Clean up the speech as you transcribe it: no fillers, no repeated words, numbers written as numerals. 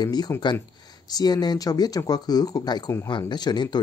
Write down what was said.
Mỹ không cần. CNN cho biết trong quá khứ, cuộc đại khủng hoảng đã trở nên tồi.